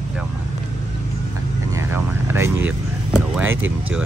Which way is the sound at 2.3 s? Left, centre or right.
Centre.